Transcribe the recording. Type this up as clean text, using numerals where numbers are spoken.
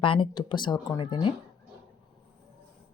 ಪ್ಯಾನಿಗೆ ತುಪ್ಪ ಸವರ್ಕೊಂಡಿದ್ದೀನಿ.